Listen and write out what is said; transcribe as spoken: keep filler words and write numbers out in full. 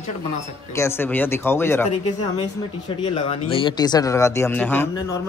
Shirt बना सकते हो। कैसे भैया दिखाओगे जरा? इस तरीके से हमें इसमें टी शर्ट ये लगानी है। ये टी शर्ट लगा दी हमने। हाँ, हमने नॉर्मल।